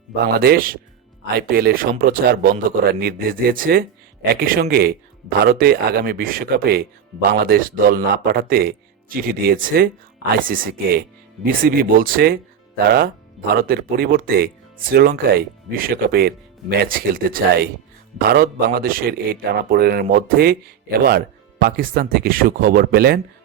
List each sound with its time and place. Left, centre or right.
0.2 s speech: right